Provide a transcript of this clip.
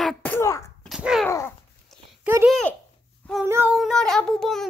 Good hit! Oh no, not Apple Bomb.